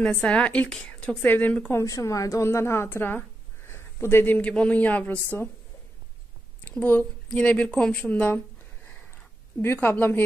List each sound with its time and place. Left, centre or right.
0.2 s a man's voice: centre
1.7 s speech: left
2.4 s a woman's voice: left
4.4 s a man's voice: left
5.3 s speech: left
6.8 s speech: left
7.3 s speech: centre
7.9 s speech: left
9.8 s speech: left